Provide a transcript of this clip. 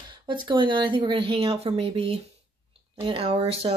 What's going on? I think we're gonna hang out for maybe like an hour or so.